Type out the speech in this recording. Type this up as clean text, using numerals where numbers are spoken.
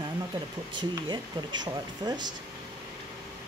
I'm not going to put two yet, got to try it first.